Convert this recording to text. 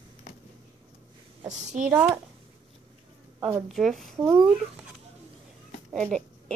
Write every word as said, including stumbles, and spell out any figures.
A Seedot, a Drifloon, an